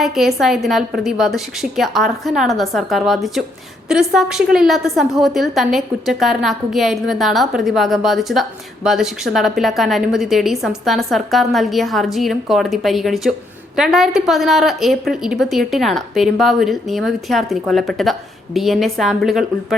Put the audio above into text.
കേസായതിനാൽ പ്രതി വധശിക്ഷയ്ക്ക് അർഹനാണെന്ന് സർക്കാർ വാദിച്ചു. ദൃക്സാക്ഷികളില്ലാത്ത സംഭവത്തിൽ തന്നെ കുറ്റക്കാരനാക്കുകയായിരുന്നുവെന്നാണ് പ്രതിഭാഗം വാദിച്ചത്. വധശിക്ഷ നടപ്പിലാക്കാൻ അനുമതി തേടി സംസ്ഥാന സർക്കാർ നൽകിയ ഹർജിയിലും കോടതി പരിഗണിച്ചു. 2016 ഏപ്രിൽ 28-നാണ് പെരുമ്പാവൂരിൽ നിയമവിദ്യാർത്ഥിനി കൊല്ലപ്പെട്ടത്. DNA സാമ്പിളുകൾ ഉൾപ്പെടെ.